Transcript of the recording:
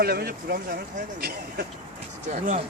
하려면 이제 불암산을 타야 되는 거야. 불암.